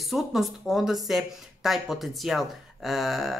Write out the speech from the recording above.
Prisutnost, onda se taj potencijal